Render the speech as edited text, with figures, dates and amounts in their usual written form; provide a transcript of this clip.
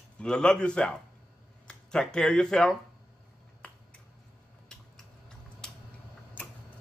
Love yourself. Take care of yourself.